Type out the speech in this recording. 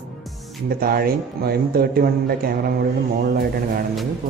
താഴെയും M31-ന്റെ camera module മുകളിലായിട്ടാണ് കാണുന്നത്.